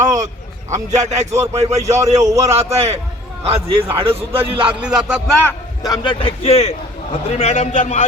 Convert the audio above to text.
आहोत. आमच्या टॅक्सवर, पैशावर हे उभं राहत आहे. आज हे झाडं सुद्धा जी लागली जातात ना, ते आमच्या टॅक्सचे. खत्री मॅडमच्या.